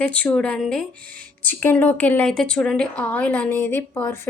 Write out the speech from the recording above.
చూడండి, చికెన్లోకి వెళ్ళి అయితే చూడండి ఆయిల్ అనేది పర్ఫెక్ట్.